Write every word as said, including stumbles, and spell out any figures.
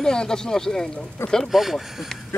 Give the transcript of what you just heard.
Ni endla swi nga swi endla. Tlhela bakwa.